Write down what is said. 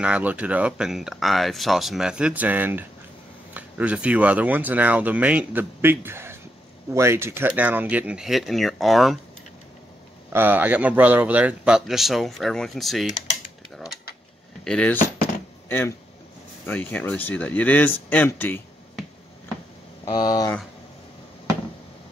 I looked it up and I saw some methods, and there's a few other ones. And now the big way to cut down on getting hit in your arm, I got my brother over there, but just so everyone can see, take that off. It is empty. Oh, you can't really see that. It is empty.